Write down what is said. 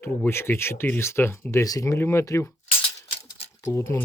Трубочки 410 мм. Полотно.